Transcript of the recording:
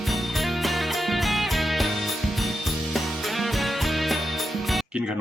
กินขน